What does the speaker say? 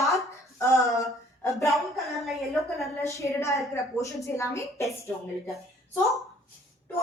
Dark brown கலர்ல, yellow கலர்ல ஷேடடா இருக்கிற போர்ஷன்ஸ் எல்லாமே டெஸ்ட் உங்களுக்கு. ஸோ.